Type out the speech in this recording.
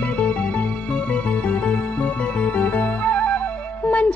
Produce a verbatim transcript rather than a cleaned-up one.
(no speech)